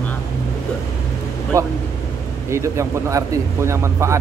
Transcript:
Betul. Wah, hidup yang penuh arti, punya manfaat.